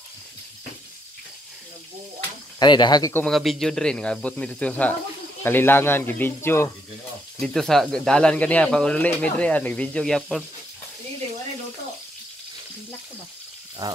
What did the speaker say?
Kani dahagi ko mga video diri ngabot mi dito sa Kalilangan gi-video. Dito sa dalan kaniya pa uli mi diri nag-video gyapon. Hindi, wala luto. Bilak ko ba? Ah.